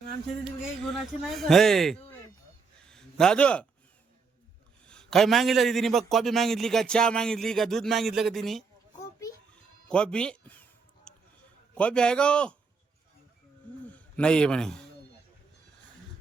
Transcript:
आमच्या तिथे काही गुणाचे नाही. हे दादू, काय मागितलं तिने बघ. कॉफी मागितली का, चहा मागितली का, दूध मागितलं का तिने? Coffee. Coffee, coffee आहे का हो? नाही आहे म्हणे.